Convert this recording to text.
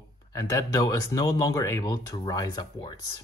And that dough is no longer able to rise upwards.